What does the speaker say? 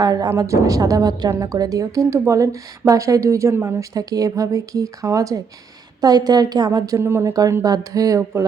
আর আমার জন্য সাদা ভাত রান্না করে দিও। কিন্তু বলেন, বাসায় দুইজন মানুষ থাকি, এভাবে কি খাওয়া যায়? তাইতে আর কি আমার জন্য মনে করেন বাধ্য হয়ে।